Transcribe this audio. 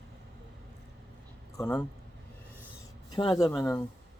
그거는 표현하자면은.